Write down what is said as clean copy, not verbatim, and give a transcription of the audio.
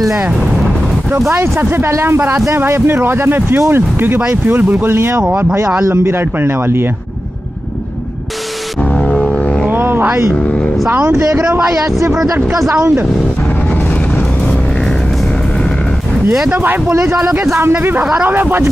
तो गाइस सबसे पहले हम भराते हैं भाई अपनी रोजर में फ्यूल, क्योंकि भाई फ्यूल बिल्कुल नहीं है और भाई आज लंबी राइड पड़ने वाली है। ओ भाई साउंड देख रहे हो भाई, एससी प्रोजेक्ट का साउंड। ये तो भाई पुलिस वालों के सामने भी भगा रहा हूँ मैं, बच।